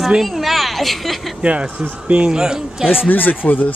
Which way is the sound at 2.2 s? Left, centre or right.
Centre.